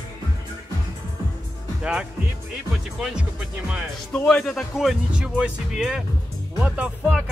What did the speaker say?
Так. И потихонечку поднимаешь. Что это такое? Ничего себе! What the fuck?